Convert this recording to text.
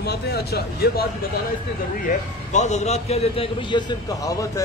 फरमाते हैं। अच्छा, ये बात भी बताना इसलिए ज़रूरी है, बाज़ हज़रात कह देते हैं कि भाई ये सिर्फ कहावत है।